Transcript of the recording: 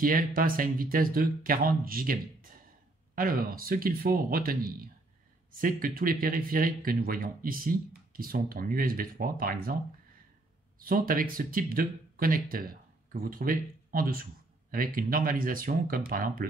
Qui elle passe à une vitesse de 40 gigabits. Alors, ce qu'il faut retenir, c'est que tous les périphériques que nous voyons ici, qui sont en USB 3 par exemple, sont avec ce type de connecteur que vous trouvez en dessous, avec une normalisation comme par exemple le